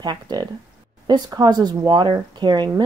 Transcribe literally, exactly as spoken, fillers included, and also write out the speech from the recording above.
This causes water-carrying